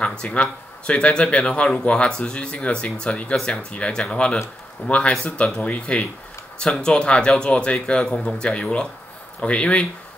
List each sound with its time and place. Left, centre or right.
0.0 s speech: centre